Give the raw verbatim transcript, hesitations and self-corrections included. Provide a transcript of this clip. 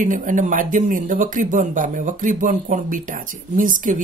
અને માધ્યમની અંદર વક્રીભવન પામે, વક્રીભવન કોણ બીટા છે, મીન્સ કે.